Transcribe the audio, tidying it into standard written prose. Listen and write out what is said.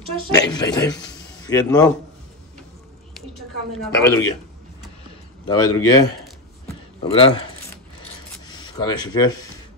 Daj, daj, daj. Jedno. I czekamy na Dawaj drugie. Dawaj drugie. Dobra. Składaj, szefie.